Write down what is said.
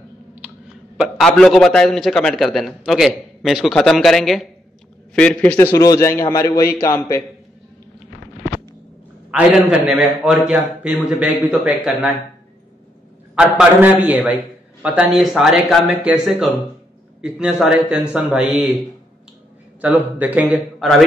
पर आप लोगों को बताए तो नीचे कमेंट कर देना। ओके, मैं इसको ख़त्म करेंगे, फिर से शुरू हो जाएंगे हमारे वही काम पे, आयरन करने में। और क्या, फिर मुझे बैग भी तो पैक करना है और पढ़ना भी है भाई। पता नहीं ये सारे काम मैं कैसे करूं, इतने सारे टेंशन भाई। चलो देखेंगे। और अभी।